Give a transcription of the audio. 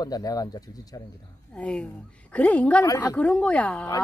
이제 내가 이제 정신 차린 기다. 에휴. 그래, 인간은 다 그런 거야.